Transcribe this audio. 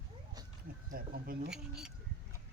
แซ่บของเพิ่นอยู่